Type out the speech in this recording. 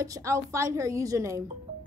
I'll find her username.